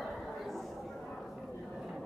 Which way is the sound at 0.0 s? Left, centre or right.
Centre.